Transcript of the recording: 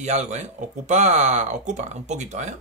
Y algo, ¿eh? Ocupa un poquito, ¿eh?